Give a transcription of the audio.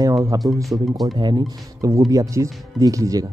और वहाँ पे सुप्रीम कोर्ट है नहीं, तो वो भी आप चीज़ देख लीजिएगा।